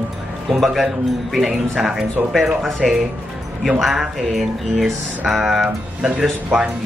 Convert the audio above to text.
Kumbaga nung pinainom sa akin. So, pero kasi yung akin is nag-respond.